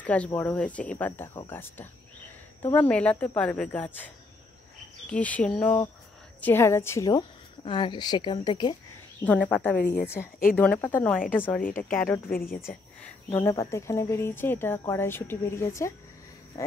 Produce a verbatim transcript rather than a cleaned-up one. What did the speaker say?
গাছ বড় হয়েছে। এবার দেখো গাছটা, তোমরা মেলাতে পারবে গাছ কি শীর্ণ চেহারা ছিল, আর সেখান থেকে ধনে পাতা বেরিয়েছে। এই ধনে পাতা নয়, এটা সরি, এটা ক্যারট বেরিয়েছে। ধনে পাতা এখানে বেরিয়েছে, এটা কড়াইশুঁটি বেরিয়েছে।